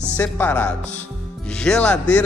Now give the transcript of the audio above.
Separados. Geladeira.